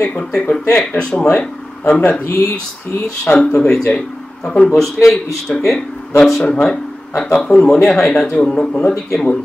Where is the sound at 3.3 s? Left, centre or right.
Left.